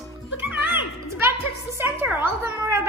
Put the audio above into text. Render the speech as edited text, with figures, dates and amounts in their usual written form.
Look at mine. It's about to touch the center. All of them are